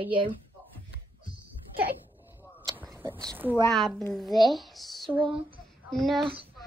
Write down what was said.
You. Okay. Let's grab this one. No.